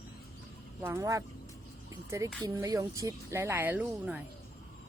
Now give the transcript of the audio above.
หวังว่า จะได้กินมะยงชิดหลาย ๆ ลูกหน่อย